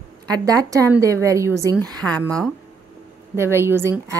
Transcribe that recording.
At that time they were using hammer, they were using